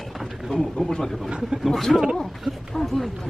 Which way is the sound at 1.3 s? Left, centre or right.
Right.